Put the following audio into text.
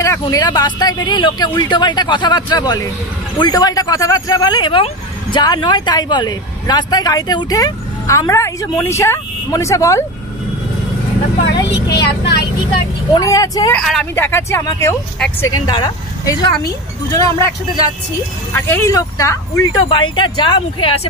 রাখুন, এরা রাস্তায় বেরিয়ে লোককে উল্টো পাল্টা কথাবার্তা বলে, উল্টো পাল্টা কথাবার্তা বলে এবং যা নয় তাই বলে। রাস্তায় গাড়িতে উঠে আমরা এই যে মনীষা, মনীষা বল, উনি আছে আর আমি দেখাচ্ছি আমাকেও, এক সেকেন্ড দাঁড়া। এই যে আমি দুজনে আমরা একসাথে যাচ্ছি, আর এই লোকটা উল্টো পাল্টা যা মুখে আসে।